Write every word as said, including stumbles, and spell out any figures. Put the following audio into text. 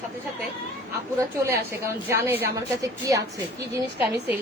সাথে সাথে আপুরা চলে আসে, কারণ জানে যে আমার কাছে কি আছে, কি জিনিসটা আমি সেল।